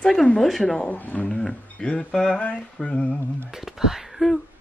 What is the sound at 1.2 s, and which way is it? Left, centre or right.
Speech, centre.